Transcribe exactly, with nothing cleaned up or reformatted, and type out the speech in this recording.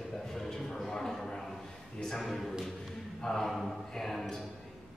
That footage of her walking around the assembly room. Um, and.